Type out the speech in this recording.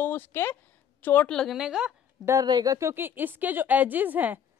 उसके चोट लगने का डर रहेगा, क्योंकि इसके जो एजेस हैं।